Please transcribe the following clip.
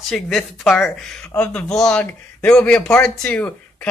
Watching this part of the vlog. There will be a part 2.